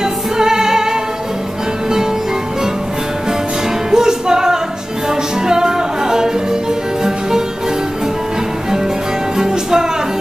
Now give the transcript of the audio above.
Céu, os barcos vão chegar, os barcos.